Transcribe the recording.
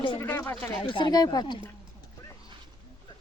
ఉసిరికాయ పచ్చడి.